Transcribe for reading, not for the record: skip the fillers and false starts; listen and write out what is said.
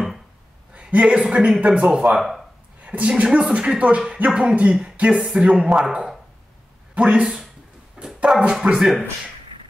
E é esse o caminho que estamos a levar. Atingimos 1000 subscritores e eu prometi que esse seria um marco. Por isso, trago-vos presentes.